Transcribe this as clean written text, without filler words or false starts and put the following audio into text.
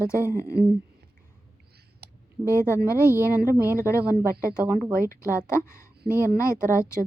ಬೇಯ್ದಾದ್ಮೇಲೆ ಏನಂದರೆ ಮೇಲುಗಡೆ ಒಂದು ಬಟ್ಟೆ ತೊಗೊಂಡು ವೈಟ್ ಕ್ಲಾತ ನೀರನ್ನ ಈ ಥರ ಹಚ್ಚೋದು.